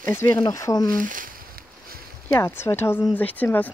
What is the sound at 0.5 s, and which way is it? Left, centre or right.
Speech, left.